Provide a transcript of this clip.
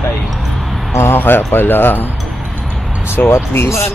Ah, kaya pala. So at least.